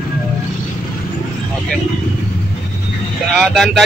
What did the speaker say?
Oke. Dan tadi.